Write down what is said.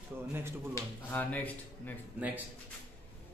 तो नेक्स्ट बोलो. हाँ, next next. Next.